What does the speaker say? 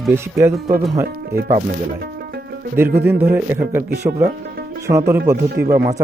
বেশি পেঁয়াজ উৎপাদন হয় এই পাবনা জেলায়। দীর্ঘদিন ধরে এখানকার কৃষকরা সনাতনী পদ্ধতি বা মাচা।